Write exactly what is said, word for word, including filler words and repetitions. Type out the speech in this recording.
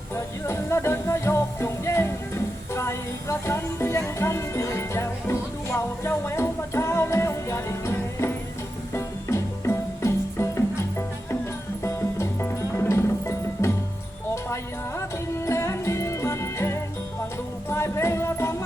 ก็ยืนและเดินก็โยกยงเย่งไก่กระชันเสียงคันเสียงแจวดูว่าวเจ้าแววมาเช้าแล้วอย่าได้เกรง ออกไปหากินแลนดินมันเองฟังดูปลายเพลงแล้วทำ